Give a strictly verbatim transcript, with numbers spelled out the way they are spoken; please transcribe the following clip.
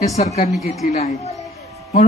हे सरकारने घेतलेलं आहे.